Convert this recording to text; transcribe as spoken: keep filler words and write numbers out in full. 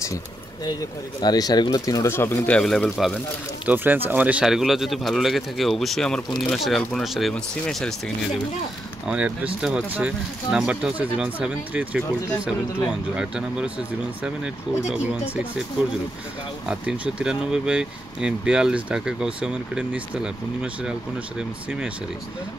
আর এই শাড়িগুলো তিনোটা শপে কিন্তু অ্যাভেলেবেল পাবেন। তো ফ্রেন্ডস, আমার এই শাড়িগুলো যদি ভালো লেগে থাকে অবশ্যই আমার পূর্ণিমা শাড়ি, আলপনা শাড়ি এবং সিমে শাড়ি থেকে নিয়ে যাবেন। আমার অ্যাড্রেসটা হচ্ছে, নাম্বারটা হচ্ছে zero one seven three three four two seven two one zero. আরেকটা নাম্বার হচ্ছে zero one seven eight four double one six eight four zero. আর তিনশো তিরানব্বই বাই বিয়াল্লিশ ঢাকা গাউসিয়া মার্কেটের নিচতলা, পূর্ণিমা শাড়ি, আলপনা শাড়ি এবং সিমিয়া শাড়ি।